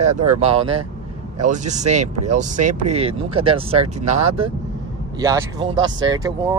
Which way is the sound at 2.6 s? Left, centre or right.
Right.